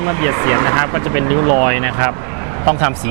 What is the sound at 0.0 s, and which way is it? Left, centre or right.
Speech, right.